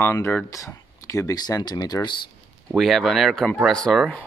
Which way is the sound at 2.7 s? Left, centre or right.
Centre.